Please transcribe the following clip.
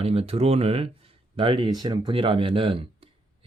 아니면 드론을 날리시는 분이라면은.